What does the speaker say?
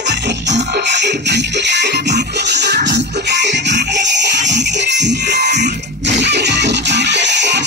(no speech)